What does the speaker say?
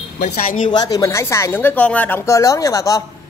Mình xài nhiều quá thì mình hãy xài những cái con động cơ lớn nha bà con.